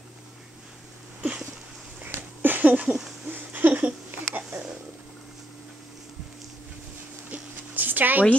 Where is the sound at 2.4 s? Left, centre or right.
Right.